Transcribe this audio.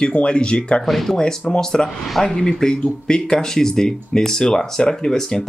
Aqui com o LG K41S para mostrar a gameplay do PKXD nesse celular. Será que ele vai esquentar?